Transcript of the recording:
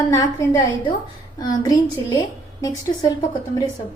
4ರಿಂದ 5 green chilli, next ಸ್ವಲ್ಪ ಕೊತ್ತಂಬರಿ ಸೊಪ್ಪು.